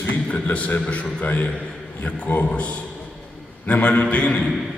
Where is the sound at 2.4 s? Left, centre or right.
Left.